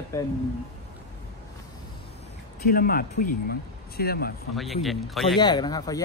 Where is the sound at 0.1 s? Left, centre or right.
Centre.